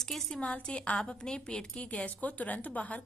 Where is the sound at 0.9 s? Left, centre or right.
Centre; by 3.0 s left.